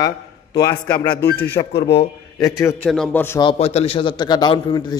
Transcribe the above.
তো আজকে আমরা দুইটি হিসাব করব। একটি হচ্ছে নম্বর সহ 45,000 টাকা ডাউন পেমেন্টের।